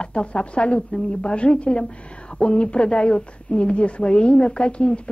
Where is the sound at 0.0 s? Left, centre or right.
Left.